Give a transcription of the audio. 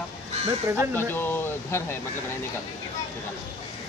मैं प्रेजेंट आपका जो घर है, मतलब रहने का ठिकाना।